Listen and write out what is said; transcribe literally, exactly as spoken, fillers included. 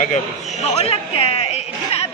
حاجة. بقول لك آه، دي بقى.